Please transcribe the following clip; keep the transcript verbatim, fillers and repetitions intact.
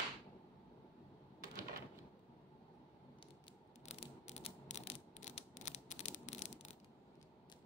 (no speech)